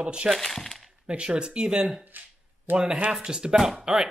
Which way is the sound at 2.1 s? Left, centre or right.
Right.